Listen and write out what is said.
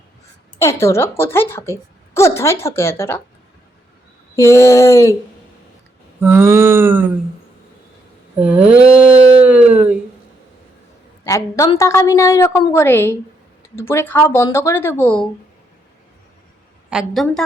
এত রাগ কোথায় থাকে, কোথায় থাকে এত রাগ? এই এই, এই। একদম তাকাবি না ওই রকম করে, দুপুরে খাওয়া বন্ধ করে দেবো। একদম।